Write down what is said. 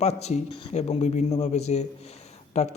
পাচ্ছি এবং বিভিন্নভাবে যে ডাক্তার।